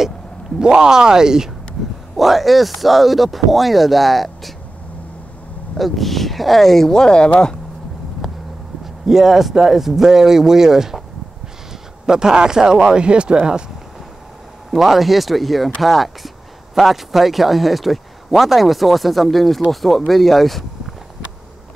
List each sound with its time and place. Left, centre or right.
0.6 s speech: centre
2.1 s speech: centre
5.8 s speech: centre
6.9 s speech: centre
8.2 s a sound: centre
9.0 s speech: centre
12.1 s speech: centre
14.7 s speech: centre